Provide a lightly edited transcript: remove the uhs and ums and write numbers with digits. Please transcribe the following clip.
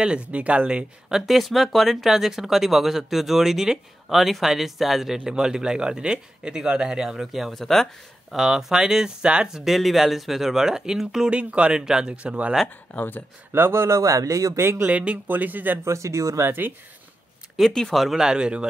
Balance निकाल्ने, अनि त्यसमा करेन्ट ट्रान्जेक्सन कति भएको छ त्यो जोडिदिने, अनि फाइनेन्स चार्ज रेटले मल्टिप्लाई गरिदिने। यति गर्दाखेरि हाम्रो के आउँछ त? Finance charge daily balance मेथडबाट including current ट्रान्जेक्सनवाला आउँछ। लगभग लगभग हामीले यो bank lending policies and प्रोसिड्युरमा चाहिँ यति फर्मुलाहरू हेऱ्यौँ।